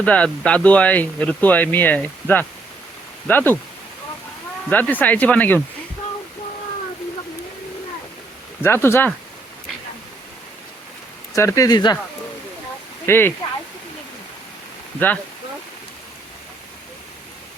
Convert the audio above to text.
दादू आहे, ऋतू आहे, मी आहे. जा जा तू जा, ती सायची पानं घेऊन जा तू, जा. चढते ती, जा. हे जा.